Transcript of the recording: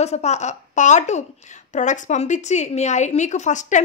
పాటు ప్రొడక్ట్స్ పంపించి మీకు ఫస్ట్ టైం.